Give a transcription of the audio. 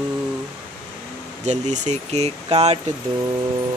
जल्दी से केक काट दो।